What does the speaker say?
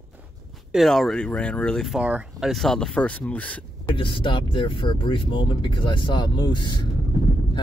It already ran really far. I just saw the first moose. I just stopped there for a brief moment because I saw a moose.